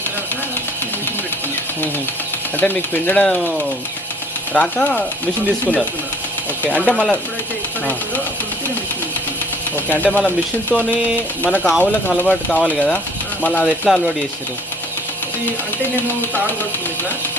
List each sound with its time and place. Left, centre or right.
2.6 s speech: left
4.5 s speech: centre
6.7 s speech: centre
9.7 s speech: left
13.9 s speech: centre